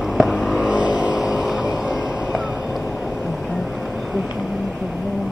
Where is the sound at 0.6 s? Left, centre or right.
Centre.